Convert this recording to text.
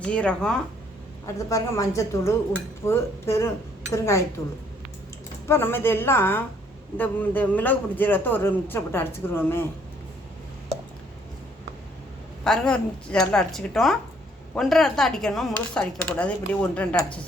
ஜீரகம், அடுத்து பாருங்கள் மஞ்சத்தூள், உப்பு, பெருங்காயத்தூள். இப்போ நம்ம இதெல்லாம் இந்த இந்த மிளகு பொடி ஜீரகத்தை ஒரு மிக்சரை போட்டு அடிச்சுக்கிடுவோமே. பாருங்கள், ஒரு மிக்சர் ஜாரில் அடிச்சுக்கிட்டோம். ஒன்றரை தான் அடிக்கணும், முழுசாக அடிக்கக்கூடாது. இப்படி ஒன்று ரெண்டு அடிச்சு.